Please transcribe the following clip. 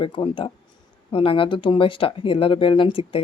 ಅಂತ. ನನಗಂತೂ ತುಂಬ ಇಷ್ಟ. ಎಲ್ಲರೂ ಬೇರೆ ಹಣ್ಣು ಸಿಕ್ತಾಗ.